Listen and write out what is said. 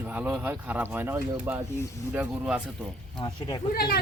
ভালো হয়, খারাপ হয় না। ওই যে বাকি দুটা গরু আছে তো। হ্যাঁ, সেটা।